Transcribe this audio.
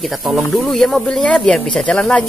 Kita tolong dulu ya mobilnya biar bisa jalan lagi.